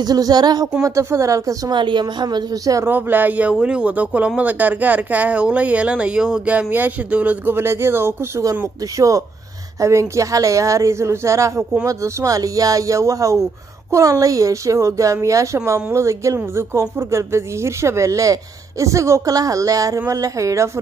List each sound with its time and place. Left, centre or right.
0.0 s speech: right
0.8 s speech: right
1.7 s a woman's voice: right
2.9 s speech: right
7.5 s a woman's voice: right
8.5 s a woman's voice: right